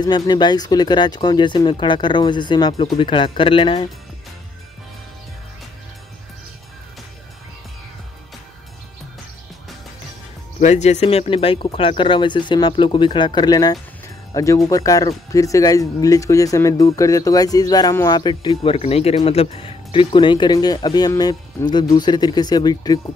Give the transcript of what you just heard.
मैं अपनी बाइक्स को लेकर आ चुका हूँ, जैसे मैं खड़ा कर रहा हूँ वैसे सेम आप लोग को भी खड़ा कर लेना है। गाइस जैसे मैं अपनी बाइक को खड़ा कर रहा हूँ वैसे सेम आप लोग को भी खड़ा कर लेना है। और जब ऊपर कार फिर से गाइस ग्लिच को जैसे मैं दूर कर दिया तो गाइस इस बार हम वहाँ पे ट्रिक वर्क नहीं करेंगे, मतलब ट्रिक को नहीं करेंगे। अभी हम मतलब दूसरे तरीके से अभी ट्रिक को।